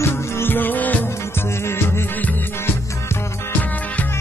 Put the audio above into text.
Lawng che.